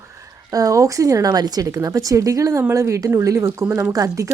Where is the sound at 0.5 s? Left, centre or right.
Right.